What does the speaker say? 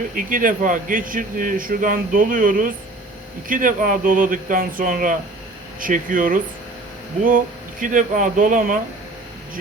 İki defa geçir, şuradan doluyoruz. İki defa doladıktan sonra çekiyoruz. Bu iki defa dolama.